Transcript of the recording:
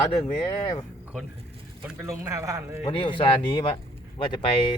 หนึ่งแม่ คนไปลงหน้าบ้านเลย วันนี้อุตส่าห์หนีมา ว่าจะไป